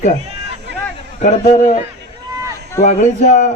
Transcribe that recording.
खरं तर वाघळीच्या.